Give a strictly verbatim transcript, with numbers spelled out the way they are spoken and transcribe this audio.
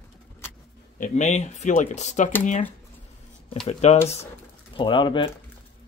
It may feel like it's stuck in here. If it does, pull it out a bit.